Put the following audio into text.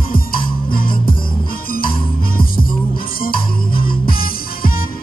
Matagal ko nang gustong sabihin.